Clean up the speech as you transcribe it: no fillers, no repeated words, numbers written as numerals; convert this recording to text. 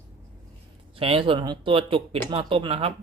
ใช้ในส่วนของตัวจุกปิดหม้อต้มนะครับ